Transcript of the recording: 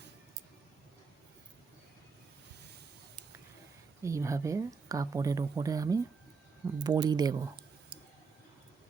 এইভাবে কাপড়ের উপরে আমি বড়ি দেব।